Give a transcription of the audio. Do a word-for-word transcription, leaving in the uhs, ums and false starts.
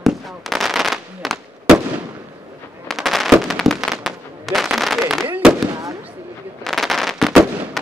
Bet šitie irgi.